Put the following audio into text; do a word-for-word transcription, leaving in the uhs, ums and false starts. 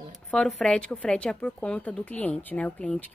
Fora o frete, que o frete é por conta do cliente, né? O cliente que